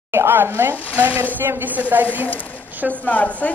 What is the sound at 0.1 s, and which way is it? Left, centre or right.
Speech, right.